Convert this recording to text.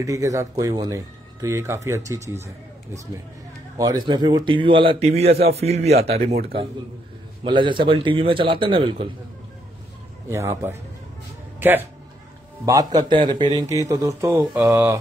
के साथ कोई वो नहीं, तो ये काफ़ी अच्छी चीज़ है इसमें। और इसमें फिर वो टीवी वाला, टीवी जैसा फील भी आता है रिमोट का, मतलब जैसे अपन टीवी में चलाते हैं ना, बिल्कुल यहाँ पर। खैर बात करते हैं रिपेयरिंग की। तो दोस्तों।